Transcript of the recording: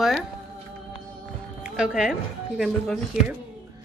Okay, you're gonna move over here.